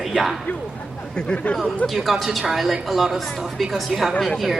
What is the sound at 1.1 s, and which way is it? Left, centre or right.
Speech, left.